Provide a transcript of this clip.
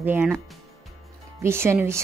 Viswan.